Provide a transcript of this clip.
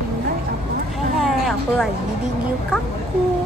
Hai, aku lagi di Gyukaku.